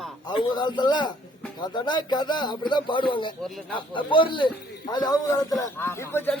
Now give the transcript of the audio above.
அவங்க காலத்துல கதைனா கதை அப்படிதான் பாடுவாங்க. பொருள் அது அவங்க காலத்துல. இப்ப.